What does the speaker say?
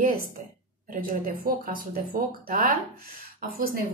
Este regele de foc, asul de foc, dar a fost nevoie.